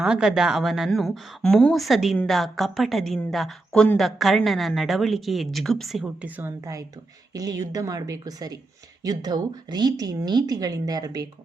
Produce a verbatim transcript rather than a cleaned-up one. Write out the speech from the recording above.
ಆಗದ ಅವನನ್ನು ಮೋಸದಿಂದ ಕಪಟದಿಂದ ಕೊಂದ ಕರ್ಣನ ನಡವಳಿಕೆಯೇ ಜಿಗುಪ್ಸೆ ಹುಟ್ಟಿಸುವಂತಾಯಿತು. ಇಲ್ಲಿ ಯುದ್ಧ ಮಾಡಬೇಕು ಸರಿ, ಯುದ್ಧವು ರೀತಿ ನೀತಿಗಳಿಂದ ಇರಬೇಕು.